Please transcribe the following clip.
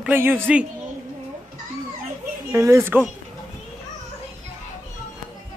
Play UFC. Let's go.